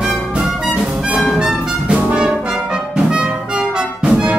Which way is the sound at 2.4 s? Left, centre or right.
Centre.